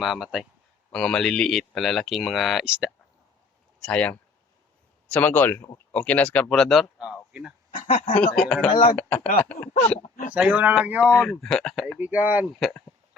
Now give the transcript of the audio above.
Mamatay. Mga maliliit, malalaking mga isda. Sayang. Sa Magol, okay na sa karburador? Ah, okay na. Sa'yo na lang. Sa'yo na lang yon, kaibigan.